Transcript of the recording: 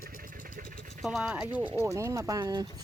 เพราะว่าอายุโอนี่มาประมาณ